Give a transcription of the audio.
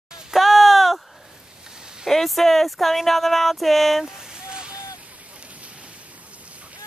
Go! Here's Sis coming down the mountain.